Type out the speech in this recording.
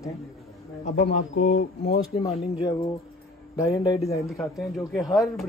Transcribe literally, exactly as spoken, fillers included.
अब हम आपको मोस्ट डिमांडिंग जो है वो die and die design दिखाते हैं, जो कि हर।